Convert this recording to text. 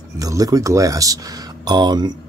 The liquid glass.